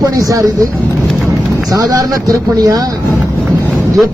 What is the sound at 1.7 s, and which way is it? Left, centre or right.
Speech, right.